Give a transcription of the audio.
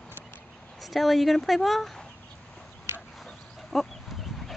Stella, you gonna play ball? Oh.